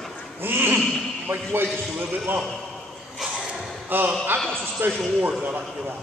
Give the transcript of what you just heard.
Make you wait just a little bit longer. I've got some special awards I'd like to give out.